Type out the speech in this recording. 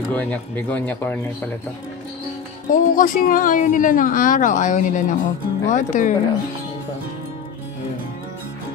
Begonia corner pala to. Oo, kasi nga ayaw nila ng araw. Ayaw nila ng open water. Ito po pala. Ayun pa. Ayun.